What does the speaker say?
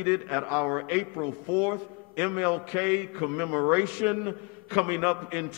At our April 4th MLK commemoration coming up in